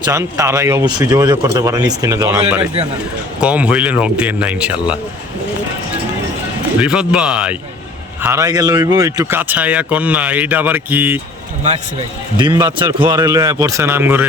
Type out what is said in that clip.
চান তারাই অবশ্যই যোগাযোগ করতে পারেন স্ক্রিনে দেওয়া নাম্বারে। কম হইলে নক দিয়েন না ইনশাল্লাহ। রিফাত ভাই হারাই গেল হইব একটু কাছাইয়া কন্যা, এইটা আবার কি? মাক্সি ভাই। ডিম বাচ্চার খোয়ারে লয়া পড়ছেন আম করে।